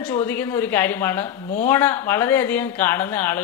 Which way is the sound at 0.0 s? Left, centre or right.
Centre.